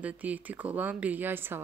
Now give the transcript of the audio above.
Dietik olan bir yay salatı.